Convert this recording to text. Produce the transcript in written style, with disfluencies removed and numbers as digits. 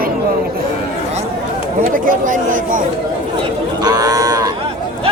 உங்ககிட்ட கேட்டு வாங்கி போயப்பா.